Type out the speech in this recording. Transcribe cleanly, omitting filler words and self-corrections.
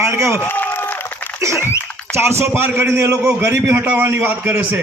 કારણ કે 400 પાર કરીને એ લોકો ગરીબી હટાવવાની વાત કરે છે.